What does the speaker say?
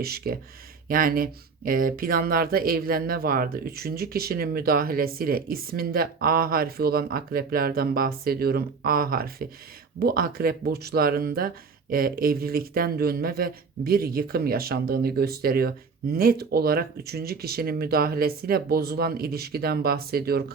İlişki. Yani planlarda evlenme vardı. Üçüncü kişinin müdahalesiyle isminde A harfi olan akreplerden bahsediyorum. A harfi. Bu akrep burçlarında evlilikten dönme ve bir yıkım yaşandığını gösteriyor. Net olarak üçüncü kişinin müdahalesiyle bozulan ilişkiden bahsediyor.